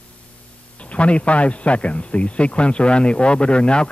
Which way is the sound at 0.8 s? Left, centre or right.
Left.